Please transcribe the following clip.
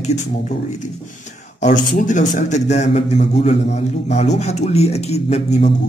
أكيد في موضوع reading. Are sold لو سألتك ده مبني مجهول ولا معلوم، هتقول لي أكيد مبني مجهول.